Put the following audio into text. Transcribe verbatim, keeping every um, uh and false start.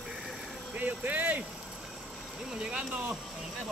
Ok, ok. Venimos llegando.